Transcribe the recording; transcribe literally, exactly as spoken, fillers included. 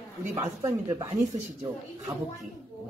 우리 마술사님들 많이 쓰시죠? 가부키.